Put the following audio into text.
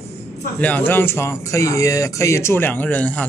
两张床可以住两个人哈。